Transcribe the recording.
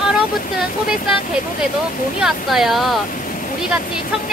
얼어붙은 소백산 계곡에도 봄이 왔어요. 우리같이 청량.